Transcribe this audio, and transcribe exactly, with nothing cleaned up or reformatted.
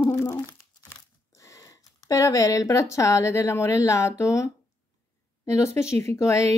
Per avere il bracciale della Morellato, nello specifico è